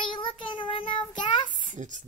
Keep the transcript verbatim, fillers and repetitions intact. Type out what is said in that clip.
Are you looking to run out of gas? It's